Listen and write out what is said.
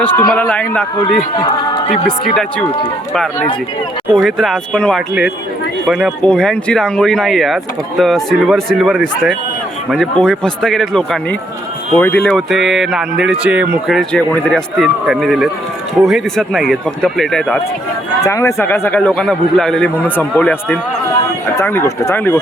तुम्हाला लाईन दाखवली ती बिस्किटाची होती, पार्लेजी. पोहे तर आज पण वाटलेत, पण पोह्यांची रांगोळी नाही आहे आज, फक्त सिल्वर सिल्वर दिसतंय. म्हणजे पोहे फस्त केलेत लोकांनी. पोहे दिले होते नांदेडचे, मुखेडचे कोणीतरी असतील त्यांनी दिलेत. पोहे दिसत नाही आहेत, फक्त प्लेट आहेत आज. चांगलं आहे, सकाळ सकाळ लोकांना भूक लागलेली म्हणून संपवले असतील. चांगली गोष्ट, चांगली गोष्ट.